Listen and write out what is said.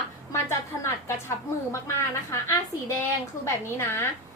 มันจะถนัดกระชับมือมากๆนะคะอ่ะสีแดงคือแบบนี้นะ